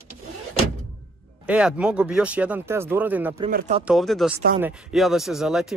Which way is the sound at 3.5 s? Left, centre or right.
Right.